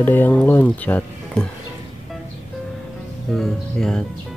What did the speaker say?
Ada yang loncat. Lihat.